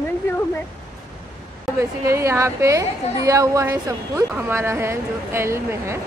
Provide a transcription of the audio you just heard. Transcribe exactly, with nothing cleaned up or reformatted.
मिलती हूँ मैं। बेसिकली यहाँ पे दिया हुआ है सब कुछ हमारा है जो एल में है।